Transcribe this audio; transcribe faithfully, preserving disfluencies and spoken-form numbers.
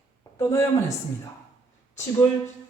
떠나야만 했습니다. 집을.